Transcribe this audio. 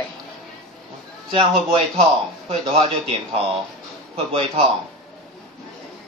这样会不会痛？会的话就点头。会不会痛？